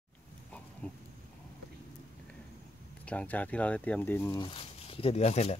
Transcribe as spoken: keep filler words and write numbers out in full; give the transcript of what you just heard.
หลังจากที่เราได้เตรียมดิน ที่จะเดือนเสร็จแล้ว